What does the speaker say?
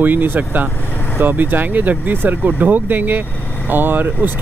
हो ही नहीं सकता। तो अभी जाएंगे जगदीश सर को ढोक देंगे और उसके।